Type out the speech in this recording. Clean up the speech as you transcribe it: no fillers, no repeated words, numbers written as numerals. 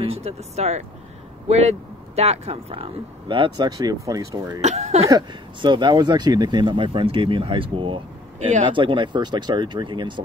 Mentioned at the start. Where did that come from? That's actually a funny story. So that was actually a nickname that my friends gave me in high school. And that's like when I first like started drinking and stuff.